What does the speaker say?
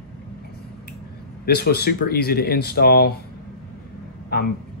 This was super easy to install. I'm